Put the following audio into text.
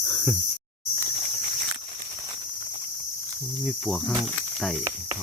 มีปวกข้างไต่